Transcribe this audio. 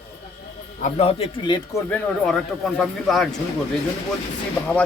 আপনি হয়তো একটু লেট করবেন, ওর অর্ডারটা কনফার্ম কিন্তু আরেকজন করবে। এই জন্য বলতেছি ভাবা।